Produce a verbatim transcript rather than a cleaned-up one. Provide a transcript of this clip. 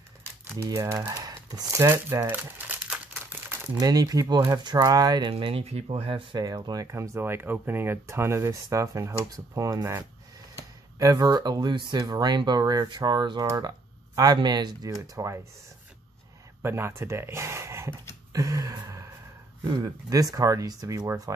The, uh, the set that many people have tried and many people have failed when it comes to like opening a ton of this stuff in hopes of pulling that ever elusive Rainbow Rare Charizard. I've managed to do it twice, but not today. Ooh, this card used to be worth like